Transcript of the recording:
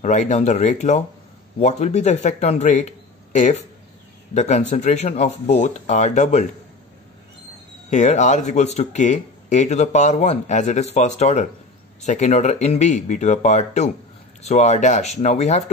Write down the rate law. What will be the effect on rate if the concentration of both are doubled? Here R is equals to K A to the power 1, as it is first order. Second order in B, B to the power 2. So R dash. Now we have to